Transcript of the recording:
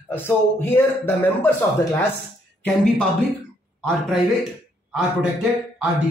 So here the members of the class can be public or private or protected or